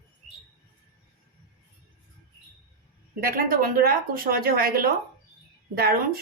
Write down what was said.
দেখলেন তো বন্ধুরা, খুব সহজে হয়ে গেল দারুণ।